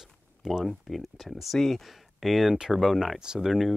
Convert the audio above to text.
One being in Tennessee, and Turbo Nights. So their new